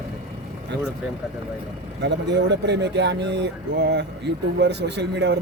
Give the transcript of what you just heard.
एवढं प्रेम करतात बैला. दादा, म्हणजे एवढं प्रेम आहे की आम्ही यूट्यूबवर, सोशल मीडियावर.